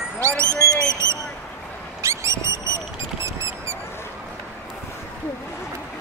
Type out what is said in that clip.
Go to 3.